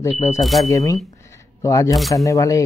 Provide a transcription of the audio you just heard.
देख रहे हो सरकार गेमिंग। तो आज हम करने वाले।